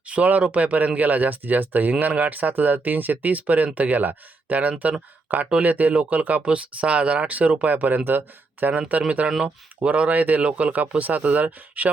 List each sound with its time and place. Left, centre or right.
0.1 s speech: right
6.4 s speech: right
8.9 s speech: right
9.4 s speech: right
10.1 s speech: right